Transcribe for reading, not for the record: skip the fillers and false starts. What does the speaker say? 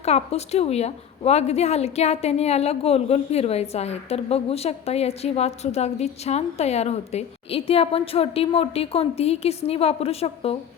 कापूस ठेवूया व अगदी हलक्या हाताने याला गोल गोल फिरवायचं आहे. तर बघू शकता याची वात सुद्धा अगदी छान तयार होते. इथे आपण छोटी मोठी कोणतीही किसणी वापरू शकतो.